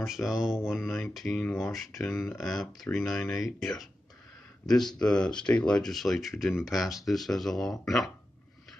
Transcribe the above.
Marcel, 119 Washington App 398. Yes. The state legislature didn't pass this as a law? No.